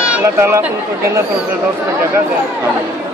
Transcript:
अल्लाह ताला उनको जन्नतुल फिरदौस में जगह दे।